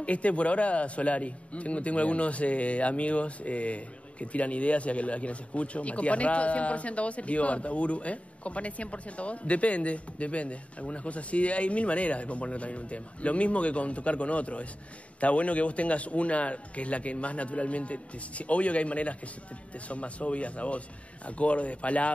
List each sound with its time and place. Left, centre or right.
0.0 s a man's voice: left